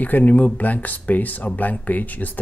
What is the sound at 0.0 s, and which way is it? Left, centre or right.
Speech, left.